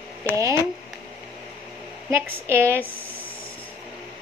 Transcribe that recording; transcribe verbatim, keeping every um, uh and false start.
Then, next is